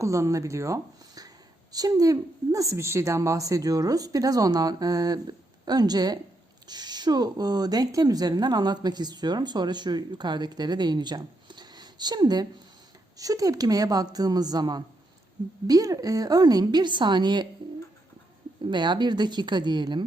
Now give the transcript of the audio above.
Kullanılabiliyor. Şimdi nasıl bir şeyden bahsediyoruz? Biraz ondan önce şu denklem üzerinden anlatmak istiyorum. Sonra şu yukarıdakilere değineceğim. Şimdi şu tepkimeye baktığımız zaman örneğin bir saniye veya bir dakika diyelim.